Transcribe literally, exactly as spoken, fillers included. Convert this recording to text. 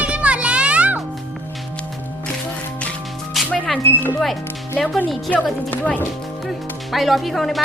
กันหมดแล้ว ไม่ทันจริง ๆ ด้วย แล้วก็หนีเที่ยวกันจริง ๆ ด้วย ไปรอพี่เขาในบ้าน